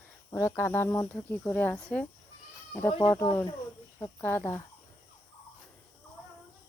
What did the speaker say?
ওরা কাদার মধ্যে কি করে আছে। এটা পটল, সব কাদা।